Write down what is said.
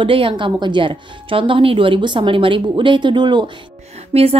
Yang kamu kejar. Contoh nih 2000 sama 5000, udah itu dulu. Misal